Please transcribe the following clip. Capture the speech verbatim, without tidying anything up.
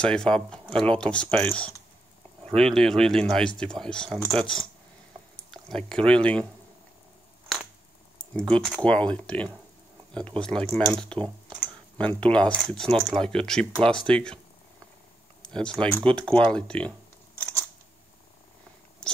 Save up a lot of space. Really, really nice device, and that's like really good quality. That was like meant to meant to last. It's not like a cheap plastic. It's like good quality.